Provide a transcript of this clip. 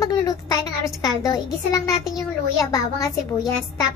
Magluluto tayo ng arroz caldo. Igisa lang natin yung luya, bawang at sibuyas. Tapos